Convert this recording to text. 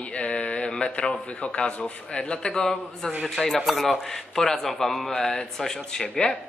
metrowych okazów. Dlatego zazwyczaj na pewno poradzą Wam coś od siebie.